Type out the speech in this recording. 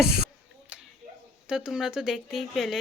তো তোমরা তো দেখতেই পেলে।